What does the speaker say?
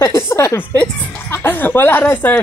Service. Wala rin service.